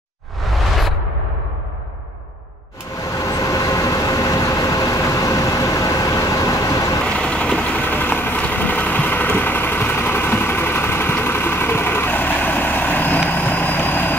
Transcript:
(no speech)